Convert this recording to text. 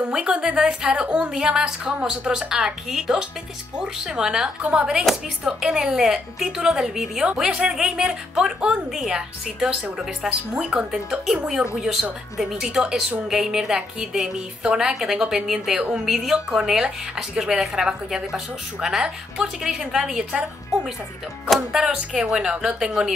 Muy contenta de estar un día más con vosotros aquí, dos veces por semana. Como habréis visto en el título del vídeo, voy a ser gamer por un día. Sito, seguro que estás muy contento y muy orgulloso de mí. Sito es un gamer de aquí, de mi zona, que tengo pendiente un vídeo con él, así que os voy a dejar abajo ya de paso su canal, por si queréis entrar y echar un vistacito. Contaros que, bueno, no tengo ni